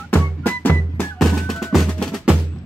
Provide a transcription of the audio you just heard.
(no speech)